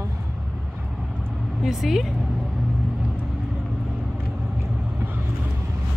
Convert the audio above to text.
You see?